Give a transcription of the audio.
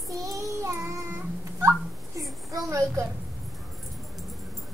See ya. Oh, she's still naked.